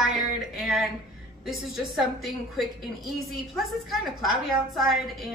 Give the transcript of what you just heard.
Tired, and this is just something quick and easy. Plus it's kind of cloudy outside.